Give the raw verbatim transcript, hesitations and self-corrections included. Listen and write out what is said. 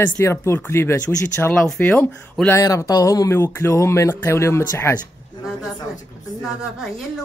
الناس اللي يربيو الكليبات واش يتهلاو فيهم ولا يربطوهم وما يوكلوهم ما ينقيو لهم حتى حاجة؟ النظافة النظافة هي.